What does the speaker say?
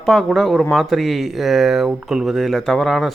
கூட ஒரு மாத்திரையை உட்கொள்வது, இல்லை தவறான.